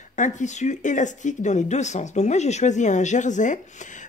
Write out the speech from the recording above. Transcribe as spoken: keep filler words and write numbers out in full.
Un tissu élastique dans les deux sens. Donc moi j'ai choisi un jersey.